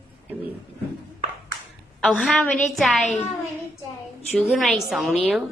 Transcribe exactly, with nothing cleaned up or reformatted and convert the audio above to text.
เอาห้าไว้ในใจ ห้าไว้ในใจ ชูขึ้นมาอีกสองนิ้ว